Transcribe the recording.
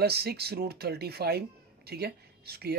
Plus 6 √35, ठीक है, square.